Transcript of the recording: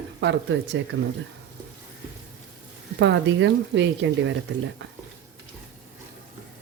വറുത്ത് വെച്ചേക്കുന്നത്. അപ്പോൾ അധികം വേവിക്കേണ്ടി വരത്തില്ല.